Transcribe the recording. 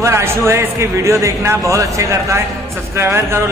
आशु है, इसकी वीडियो देखना बहुत अच्छे करता है, सब्सक्राइबर करो।